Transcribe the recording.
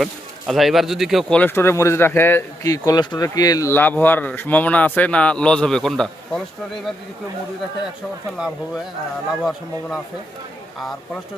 আচ্ছা, এবার যদি কেউ কোলেস্টোরে মরিচ রাখে, কি কোলেস্টোরে কি লাভ হওয়ার সম্ভাবনা আছে না লস হবে, কোনটা? কোলেস্টোরে এবার যদি কেউ মরিচ রাখে 100% লাভ হবে, লাভ হওয়ার সম্ভাবনা আছে। আর কোলেস্টোর।